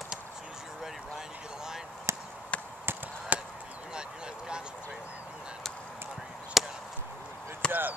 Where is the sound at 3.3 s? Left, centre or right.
Right.